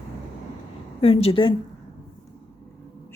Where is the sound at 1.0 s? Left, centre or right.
Left.